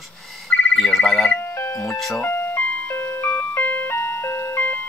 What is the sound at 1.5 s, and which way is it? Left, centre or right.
Music, left.